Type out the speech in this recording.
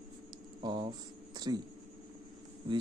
of 3.